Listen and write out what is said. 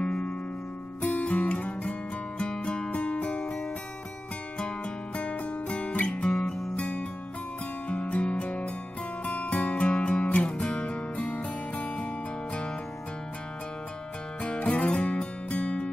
(no speech)